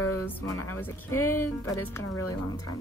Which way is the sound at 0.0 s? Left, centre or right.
Left.